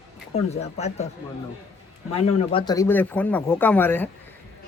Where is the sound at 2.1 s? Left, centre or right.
Centre.